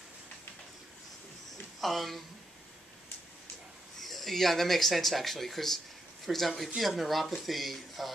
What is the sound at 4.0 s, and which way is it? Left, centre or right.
Speech, centre.